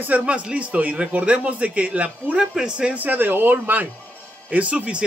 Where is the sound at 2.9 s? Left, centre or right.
Right.